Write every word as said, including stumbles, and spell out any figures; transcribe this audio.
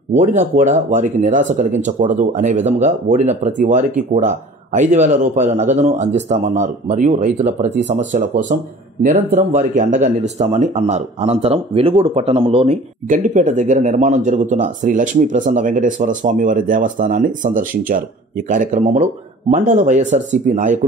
ఓడినా కూడా వారికి నిరాశ కలిగించకూడదు అనే విధంగా ఓడిన ప్రతి వారికి కూడా ఐదు వేల రూపాయల నగదును అందిస్తామన్నారు. మరియు రైతుల ప్రతి సమస్యల కోసం నిరంతరం వారికి అండగా నిలుస్తామని అన్నారు. అనంతరం వెలుగోడు పట్టణంలోని గండిపేట దగ్గర నిర్మాణం జరుగుతున్న శ్రీ లక్ష్మీ ప్రసన్న వెంకటేశ్వర స్వామి వారి దేవస్థానాన్ని సందర్శించారు. ఈ కార్యక్రమంలో మండల వైఎస్ఆర్సీపీ నాయకులు.